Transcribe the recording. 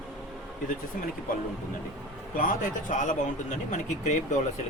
ఇది వచ్చేసి మనకి పళ్ళు ఉంటుందండి. క్లాత్ అయితే చాలా బాగుంటుందండి. మనకి క్రేప్ డోలా సిల్క్.